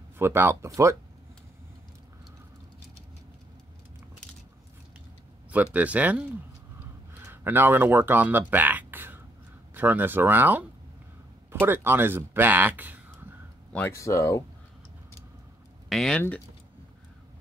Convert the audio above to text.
Flip out the foot. Flip this in. And now we're going to work on the back. Turn this around. Put it on his back, like so. And